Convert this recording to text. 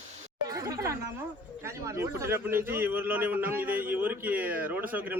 మేము పుట్టినప్పటి నుంచి ఈ ఊరిలోనే ఉన్నాం. ఇది ఈ ఊరికి రోడ్డు సౌకర్యం.